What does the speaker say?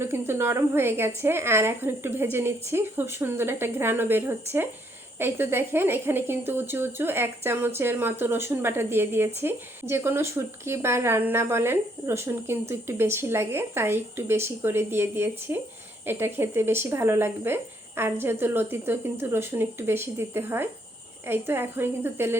কিন্তু নরম হয়ে গেছে, আর এখন একটু ভেজে নিচ্ছি। খুব সুন্দর একটা ঘ্রাণও বের হচ্ছে। এই তো দেখেন, এখানে কিন্তু উঁচু উঁচু এক চামচের মতো রসুন বাটা দিয়ে দিয়েছি। যে কোনো শুটকি বা রান্না বলেন, রসুন কিন্তু একটু বেশি লাগে, তাই একটু বেশি করে দিয়ে দিয়েছি। এটা খেতে বেশি ভালো লাগবে। আর যেহেতু লতিতেও কিন্তু রসুন একটু বেশি দিতে হয়। এই তো এখন কিন্তু তেলের